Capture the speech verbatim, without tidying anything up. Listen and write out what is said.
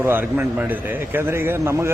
Argument ಮಾಡಿದರೆ, ಯಾಕಂದ್ರೆ ಈಗ ನಮಗೆ.